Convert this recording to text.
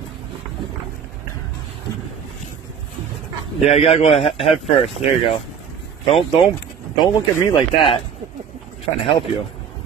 Yeah, you gotta go head first. There you go. Don't look at me like that. I'm trying to help you.